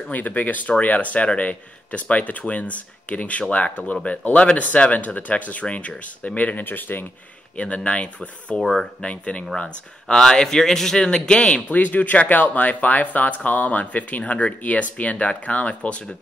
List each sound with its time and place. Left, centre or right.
0.1 s speech: left
7.5 s speech: left
8.5 s speech: centre
9.0 s speech: left
10.2 s speech: centre
11.1 s speech: left
11.6 s speech: left